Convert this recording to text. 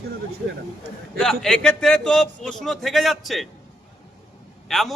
এক্ষেত্রে তো প্রশ্ন থেকে যাচ্ছে। এমন।